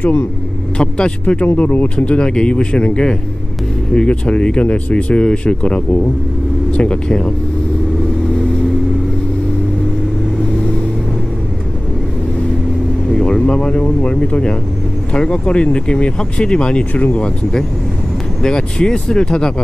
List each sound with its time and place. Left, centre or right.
0.7 s speech: left
13.1 s vehicle: centre
13.5 s speech: left
16.9 s speech: left
17.2 s speech: centre